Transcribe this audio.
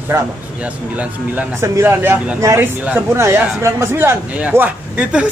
Berapa? Ya 99 lah. 9 ya. 9,9. Nyaris sempurna ya, 9,9. Ya. Wah, itu.